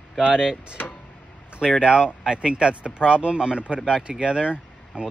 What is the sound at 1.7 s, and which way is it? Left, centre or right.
Speech, right.